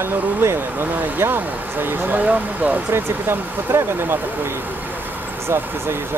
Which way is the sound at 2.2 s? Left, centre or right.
Right.